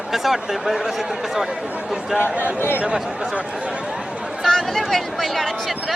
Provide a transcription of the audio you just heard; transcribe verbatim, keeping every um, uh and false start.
कसं वाटतंय बैलगाडा क्षेत्र, कसं वाटतंय तुमच्या तुमच्या भाषेत कसं वाटतंय? चांगलं बैल बैलगाडा क्षेत्र.